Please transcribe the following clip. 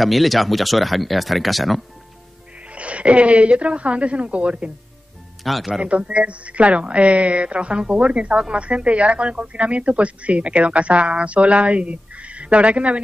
También le echabas muchas horas a estar en casa, ¿no? Yo trabajaba antes en un coworking. Ah, claro. Entonces, claro, trabajaba en un coworking, estaba con más gente y ahora con el confinamiento, pues sí, me quedo en casa sola y la verdad que me ha venido